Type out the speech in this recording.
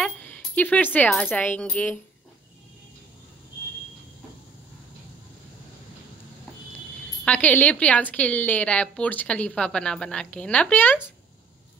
कि फिर से आ जाएंगे। अकेले प्रियांश खेल ले रहा है बुर्ज खलीफा बना बना के ना प्रियांश।